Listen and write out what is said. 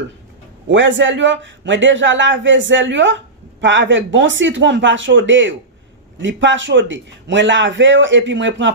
Ou wè zèl yo? Mwen deja lave zèl yo, pa avèk bon sitwon, m pa chode yo. Li pa chode. Mwen lave yo epi mwen pran.